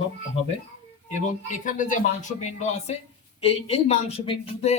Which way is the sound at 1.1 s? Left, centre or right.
Left.